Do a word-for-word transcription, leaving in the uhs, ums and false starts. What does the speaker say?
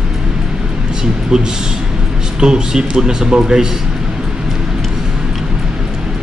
Seafoods. Stew, seafood na sabaw, guys.